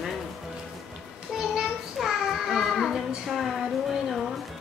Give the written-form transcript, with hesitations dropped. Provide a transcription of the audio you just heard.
นั่ง มีน้ำชา อ๋อมีน้ำชาด้วยเนาะ